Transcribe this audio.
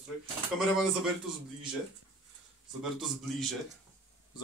Kameraman, zaber to zblíže. Zaber to zblíže.